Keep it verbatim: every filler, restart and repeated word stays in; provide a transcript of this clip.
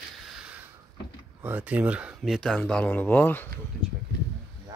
Mana temir metan baloni bor.